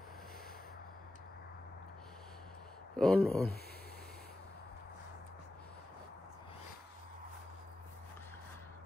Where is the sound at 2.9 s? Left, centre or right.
Centre.